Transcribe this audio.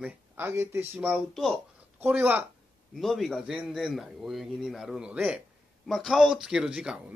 ね、上げてしまうと、これは伸びが全然ない泳ぎになるので、まあ、顔をつける時間をね。